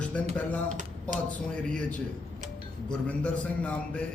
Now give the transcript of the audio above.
کجھ دن پہلاں بھادسوں ایریے چ گروندر سنگھ نام دے۔